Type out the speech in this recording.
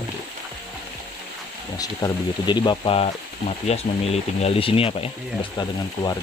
Ya, sekitar begitu. Jadi Bapak Matias memilih tinggal di sini ya Pak ya, Iya. Beserta dengan keluarga.